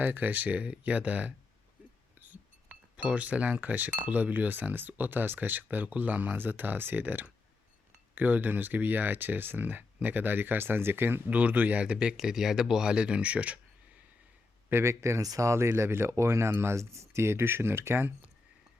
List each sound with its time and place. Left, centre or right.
0.0 s speech: right
3.0 s speech: right
11.3 s speech: right
14.7 s speech: right